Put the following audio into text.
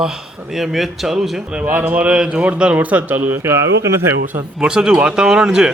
અને અહીંયા મેચ ચાલુ છે અને બહાર અમારે જોરદાર વરસાદ ચાલુ છે. કે આવ્યો કે નથી આવ્યો વરસાદ? વરસાદ જેવું વાતાવરણ છે.